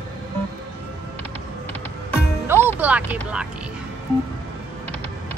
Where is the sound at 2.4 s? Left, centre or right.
Centre.